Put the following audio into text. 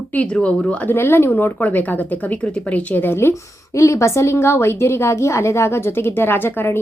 ಹುಟ್ಟಿದ್ರು ಅವರು, ಅದನ್ನೆಲ್ಲ ನೀವು ನೋಡ್ಕೊಳ್ಬೇಕಾಗತ್ತೆ ಕವಿಕೃತಿ ಪರಿಚಯದಲ್ಲಿ. ಇಲ್ಲಿ ಬಸಲಿಂಗ ವೈದ್ಯರಿಗಾಗಿ ಅಲೆದಾಗ ಜೊತೆಗಿದ್ದ ರಾಜಕಾರಣಿ.